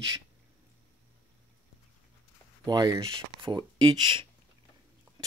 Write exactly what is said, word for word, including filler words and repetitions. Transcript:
Wires for each.